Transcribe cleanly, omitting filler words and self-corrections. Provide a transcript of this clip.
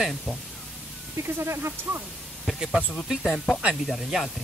Tempo. Because I don't have time. Perché passo tutto il tempo a invitare gli altri.